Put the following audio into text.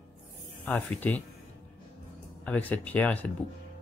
à affûter avec cette pierre et cette boue.